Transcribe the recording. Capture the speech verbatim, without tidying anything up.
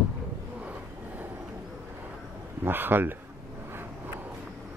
Нахаль.